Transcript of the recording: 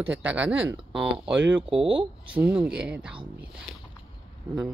됐다가는 얼고 죽는 게 나옵니다.